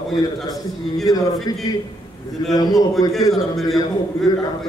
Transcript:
Pamoja na taasisi nyingine marafiki zimeamua kuwekeza na mmeliamua kuliweka hapa.